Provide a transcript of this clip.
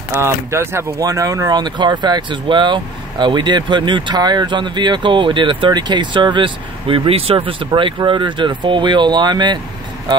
Does have a one owner on the Carfax as well. We did put new tires on the vehicle. We did a 30K service. We resurfaced the brake rotors, did a full wheel alignment.